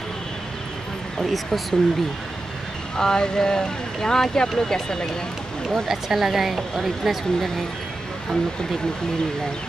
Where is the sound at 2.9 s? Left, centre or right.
Left.